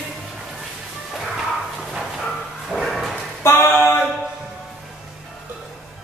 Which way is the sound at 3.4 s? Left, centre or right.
Left.